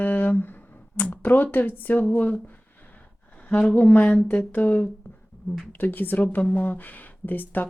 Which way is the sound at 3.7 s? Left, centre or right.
Left.